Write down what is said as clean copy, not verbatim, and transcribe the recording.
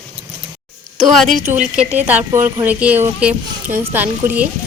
তো আদির চুল কেটে তারপর ঘরে গিয়ে ওকে স্নান করিয়ে।